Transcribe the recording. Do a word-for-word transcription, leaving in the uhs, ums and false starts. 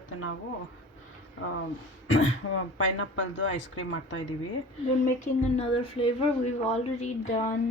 ನಾವು ಪೈನಾಪಲ್ದು ice cream ಮಾಡ್ತಾಯಿದ್ದೀವಿ. We're making another flavor. We've already done.